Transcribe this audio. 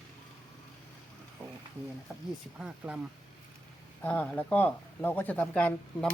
โอเคนะครับ 25 กรัม แล้วก็เราก็จะทำการนำ